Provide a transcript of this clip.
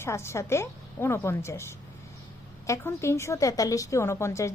7 সাতে 49। এখন 343কে 49।